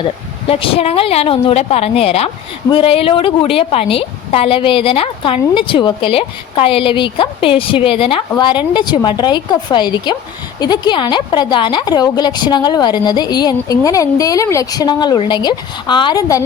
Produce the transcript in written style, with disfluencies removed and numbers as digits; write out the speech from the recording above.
ലക്ഷണങ്ങൾ ഞാൻ ഒന്നുകൂടെ പറഞ്ഞുതരാം. വിറയലോട് കൂടിയ പനി, തലവേദന, കണ്ണ് ചുവക്കൽ, കയലവീക്കം, പേശിവേദന, വരണ്ട ചുമ, ഡ്രൈ കഫ് ആയിരിക്കും. ഇതൊക്കെയാണ് പ്രധാന രോഗലക്ഷണങ്ങൾ വരുന്നത്. ഇങ്ങനെ എന്തെങ്കിലും ലക്ഷണങ്ങൾ ഉണ്ടെങ്കിൽ ആരും തന്നെ